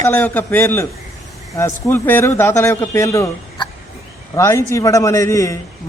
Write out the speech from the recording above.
దాతల యొక్క పేర్లు, స్కూల్ పేరు, దాతల యొక్క పేర్లు రాయించి ఇవ్వడం అనేది.